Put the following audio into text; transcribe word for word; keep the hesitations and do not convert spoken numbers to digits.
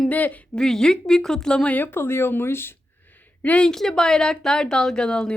Büyük bir kutlama yapılıyormuş. Renkli bayraklar dalgalanıyor.